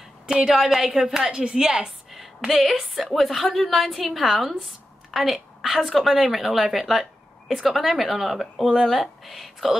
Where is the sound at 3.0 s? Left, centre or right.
Centre.